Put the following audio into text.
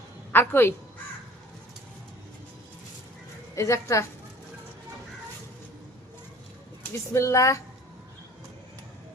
আর কই, এই যে একটা, বিসমিল্লাহ।